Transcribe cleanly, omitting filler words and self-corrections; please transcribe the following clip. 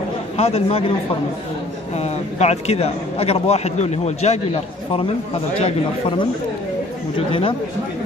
هذا ال magnum foramen. بعد كذا أقرب واحد له اللي هو ال jugular foramen، هذا ال jugular foramen موجود هنا.